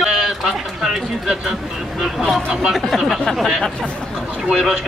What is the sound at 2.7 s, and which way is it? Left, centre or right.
Speech, centre.